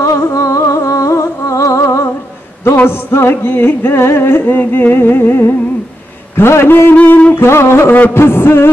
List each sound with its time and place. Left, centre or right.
0.0 s humming: left
2.8 s music: left
7.4 s music: left
8.1 s music: left